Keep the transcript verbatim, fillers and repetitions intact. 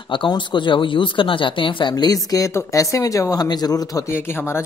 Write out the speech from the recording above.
Accounts को जो है वो यूज़ करना चाहते हैं फैमिलीज़ के, तो ऐसे में जो है वो हमें ज़रूरत होती है कि हमारा।